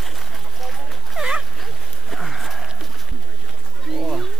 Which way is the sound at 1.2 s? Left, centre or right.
Right.